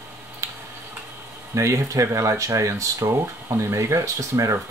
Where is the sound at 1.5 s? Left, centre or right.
Right.